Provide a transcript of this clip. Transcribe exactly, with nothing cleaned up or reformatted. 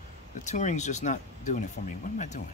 The Touring's just not doing it for me. What am I doing?